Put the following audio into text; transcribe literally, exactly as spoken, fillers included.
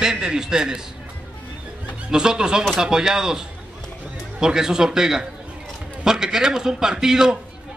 Depende de ustedes. Nosotros somos apoyados por Jesús Ortega, porque queremos un partido.